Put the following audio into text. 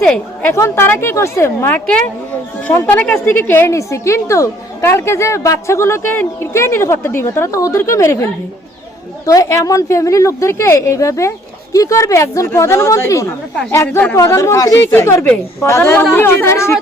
এখন তারা কি করছে, মাকে সন্তানের কাছ থেকে কেড়ে নিচ্ছে, কিন্তু কালকে যে বাচ্চাগুলোকে কে নিরাপত্তা দিবে? তারা তো ওদেরকে মেরে ফেলবে। তো এমন ফ্যামিলি লোকদেরকে এইভাবে কি করবে একজন প্রধানমন্ত্রী? একজন প্রধানমন্ত্রী কি করবে? প্রধানমন্ত্রী।